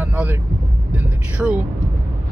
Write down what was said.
None other than the true.